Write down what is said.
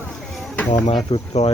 พอมาสุดซอย